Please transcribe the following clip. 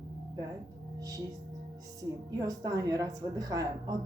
5, 6, 7. І останній раз видихаємо.